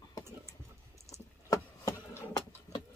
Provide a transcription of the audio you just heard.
(no speech)